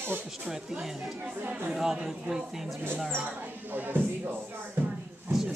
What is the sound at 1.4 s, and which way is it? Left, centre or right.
Speech, right.